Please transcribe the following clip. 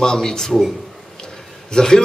יצאו. זכינו.